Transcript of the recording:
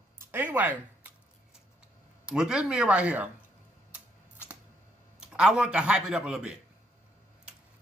Anyway, with this meal right here, I want to hype it up a little bit.